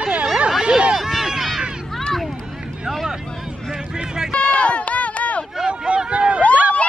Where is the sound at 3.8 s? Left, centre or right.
Right.